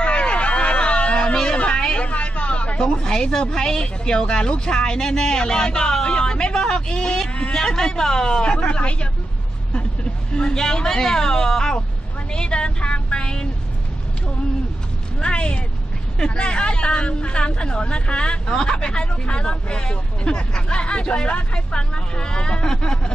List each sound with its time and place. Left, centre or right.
0.0 s hubbub: left
2.0 s a sound: left
2.8 s speech: centre
10.3 s speech: centre
12.3 s a sound: left
15.2 s speech: left